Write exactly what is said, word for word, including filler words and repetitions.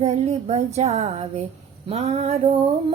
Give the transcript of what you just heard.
બજાવે મારો.